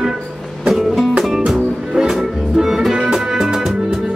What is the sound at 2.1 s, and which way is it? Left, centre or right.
Music, centre.